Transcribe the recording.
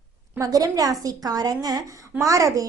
மகரம் ராசிக்காரங்க மாற வேண்டும்.